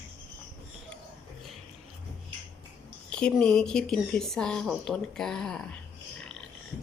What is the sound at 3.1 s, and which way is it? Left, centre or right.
A woman's voice, centre.